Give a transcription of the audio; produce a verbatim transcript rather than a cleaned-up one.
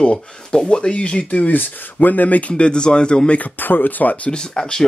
But what they usually do is when they're making their designs, they'll make a prototype. So this is actually